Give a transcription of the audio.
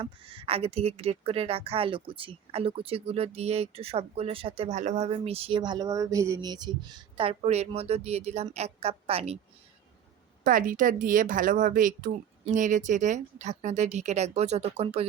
আগে থেকে গ্রেট করে রাখা আলু কুচি। আলু কুচিগুলো দিয়ে একটু সবগুলোর সাথে ভালোভাবে মিশিয়ে ভালোভাবে ভেজে নিয়েছি। তারপর এর মধ্যে দিয়ে দিলাম 1 কাপ পানি। পানিটা দিয়ে ভালোভাবে একটু নেড়ে চেড়ে ঢাকনা দিয়ে ঢেকে রাখবো যতক্ষণ পর্যন্ত।